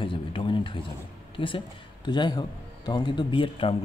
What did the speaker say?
হয়ে যাবে, ডমিনেন্ট হয়ে যাবে, ঠিক আছে? তো যাই হোক, তখন কিন্তু বি এর টার্মগুলো।